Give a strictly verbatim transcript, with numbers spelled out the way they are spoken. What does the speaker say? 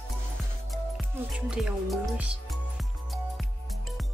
В общем-то, я умылась.